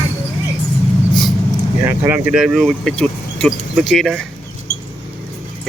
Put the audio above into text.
เนี่ยฮะกำลังจะเดินดูไปจุดเมื่อกี้นะ